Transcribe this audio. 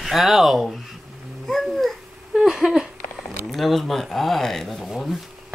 Ow! That was my eye, little one.